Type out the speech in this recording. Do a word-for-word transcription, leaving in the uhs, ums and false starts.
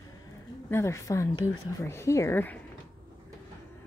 Another fun booth over here.